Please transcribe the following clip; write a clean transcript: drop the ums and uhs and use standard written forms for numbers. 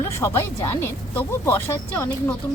সবাই জানেন, তবু বসাচ্ছে অনেক নতুন।